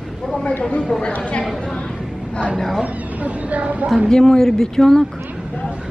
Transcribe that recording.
Так, где мой ребятенок?